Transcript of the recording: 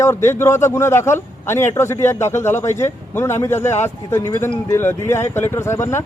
त्यावर देशद्रोहाचा गुन्हा दाखल आणि ॲट्रॉसिटी ॲक्ट दाखल झाला पाहिजे, म्हणून आम्ही त्यातले आज इथं निवेदन दिले आहे कलेक्टर साहेबांना.